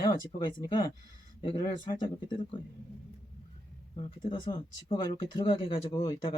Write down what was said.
지퍼가 있으니까 여기를 살짝 이렇게 뜯을 거예요. 이렇게 뜯어서 지퍼가 이렇게 들어가게 해가지고 이따가.